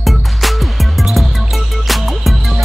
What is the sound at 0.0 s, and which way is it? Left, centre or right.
Music, centre.